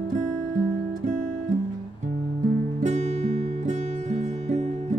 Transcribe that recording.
(no speech)